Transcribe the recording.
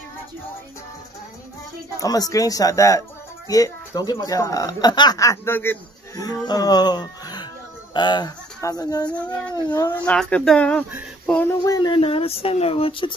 I'm gonna screenshot that. Yeah. Don't get my stomach. Don't get. Oh. I'm gonna knock it down. Born a winner, not a sinner. What you